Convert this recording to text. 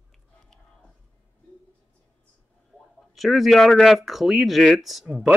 Jersey autograph collegiate,